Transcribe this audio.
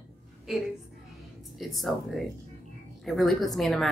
It's so good. It really puts me in the mind.